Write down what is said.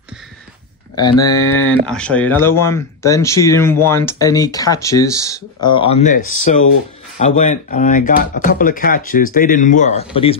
And then I'll show you another one. Then she didn't want any catches on this. So I went and I got a couple of catches. They didn't work, but these